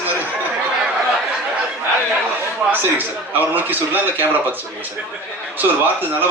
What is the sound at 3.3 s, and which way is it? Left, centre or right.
A man's voice, right.